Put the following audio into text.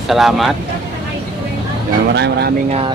Salamat. Yan, maraming maraming.